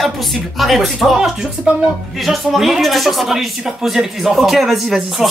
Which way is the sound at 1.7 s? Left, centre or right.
Centre.